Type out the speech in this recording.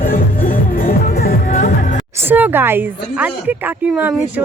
So guys, আজকে কাকিমা আমি।